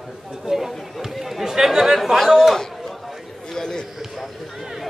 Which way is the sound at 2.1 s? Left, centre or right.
Centre.